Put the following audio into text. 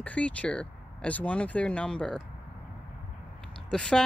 Creature as one of their number. The